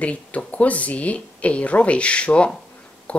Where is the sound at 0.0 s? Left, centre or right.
Left.